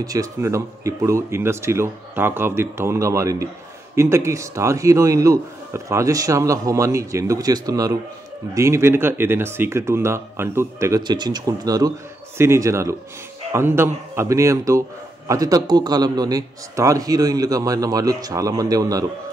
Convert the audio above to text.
చేస్తుండడం ఇప్పుడు ఇండస్ట్రీలో talk of the టౌన్గా మారింది. ఇంతకీ స్టార్ హీరోయిన్లు రాజశ్యామల హోమాన్ని ఎందుకు చేస్తున్నారు? దీని వెనుక ఏదైనా సీక్రెట్ ఉందా అంటూ తెగ చర్చించుకుంటున్నారు సినీ జనాలు. అందం, అభినయంతో అతి తక్కువ కాలంలోనే స్టార్ హీరోయిన్లుగా మారిన వాళ్ళు చాలామందే ఉన్నారు.